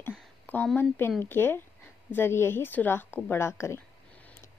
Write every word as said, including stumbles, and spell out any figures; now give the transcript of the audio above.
Common pin के ज़रिए ही सुराख को बड़ा करें।